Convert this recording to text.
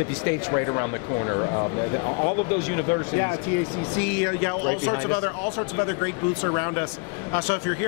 State's right around the corner. All of those universities. Yeah, TACC. Yeah, all sorts of other great booths around us. So if you're here.